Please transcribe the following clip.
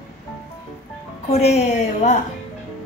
これは。